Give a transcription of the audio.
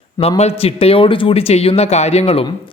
നമ്മൾ ചിട്ടയോടുകൂടി ചെയ്യുന്ന കാര്യങ്ങളും.